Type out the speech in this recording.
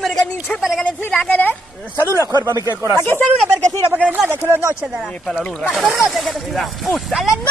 Saluna cuerpa mi corazón. Ma che saluna perché tira? Perché non che lo noce della. Pa la luna. Ma corrote che la puta. Alla.